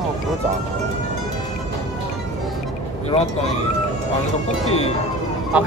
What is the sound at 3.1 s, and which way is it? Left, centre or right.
Speech, centre.